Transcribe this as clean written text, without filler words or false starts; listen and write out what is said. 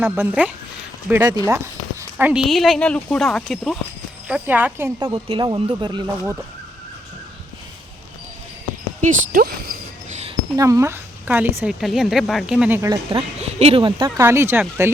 ಬಂದರೆ ಬಿಡೋದಿಲ್ಲ. ಆ್ಯಂಡ್ ಈ ಲೈನಲ್ಲೂ ಕೂಡ ಹಾಕಿದ್ರು, ಬಟ್ ಯಾಕೆ ಅಂತ ಗೊತ್ತಿಲ್ಲ, ಒಂದು ಬರಲಿಲ್ಲ, ಓದು. ಇಷ್ಟು ನಮ್ಮ ಖಾಲಿ ಸೈಟಲ್ಲಿ, ಅಂದರೆ ಬಾಡಿಗೆ ಮನೆಗಳ ಹತ್ರ ಇರುವಂಥ ಖಾಲಿ ಜಾಗದಲ್ಲಿ.